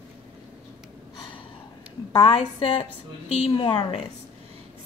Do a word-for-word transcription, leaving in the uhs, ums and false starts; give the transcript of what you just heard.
Biceps femoris.